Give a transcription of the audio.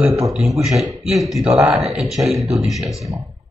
Del portiere in cui c'è il titolare e c'è il dodicesimo.